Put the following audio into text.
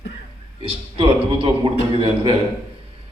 ಎಷ್ಟು ಅದ್ಭುತವಾಗಿ ಮೂಡಿ ಬಂದಿದೆ ಅಂದರೆ.